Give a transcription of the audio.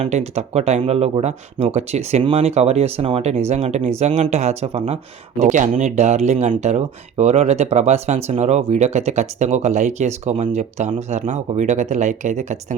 అంటే ఇంత తక్కువ టైంలలో కూడా నువ్వు ఒక సినిమాని కవర్ చేస్తున్నావు అంటే నిజంగా అంటే హ్యాట్స్ ఆఫ్ అన్న. అందుకే అన్నని డార్లింగ్ అంటారు. ఎవరెవరైతే ప్రభాస్ ఫ్యాన్స్ ఉన్నారో వీడియోకి అయితే ఖచ్చితంగా ఒక లైక్ వేసుకోమని చెప్తాను సరేనా. ఒక వీడియోకి అయితే లైక్ అయితే ఖచ్చితంగా.